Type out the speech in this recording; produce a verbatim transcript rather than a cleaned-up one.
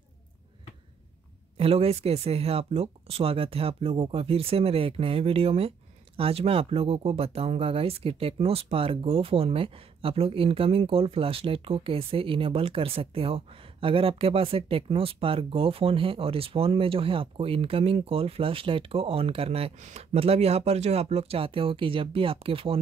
Hello guys, कैसे हैं आप लोग। स्वागत है आप लोगों का फिर से मेरे एक नए वीडियो में। आज मैं आप लोगों को बताऊंगा गाइस कि Tecno Spark गो फ़ोन में आप लोग incoming call flashlight को कैसे इनेबल कर सकते हो। अगर आपके पास एक Tecno Spark गो फ़ोन है और इस फ़ोन में जो है आपको incoming call flashlight को ऑन करना है, मतलब यहाँ पर जो है आप लोग चाहते हो कि जब भी आपके फ़ोन।